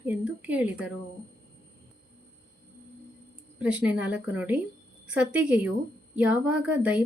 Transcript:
ಎಂದು ಕೇಳಿದರು. ಪ್ರಶ್ನೆ 4 ನೋಡಿ, ಸತ್ತಿಗೆಯು ಯಾವಾಗ ದೈವ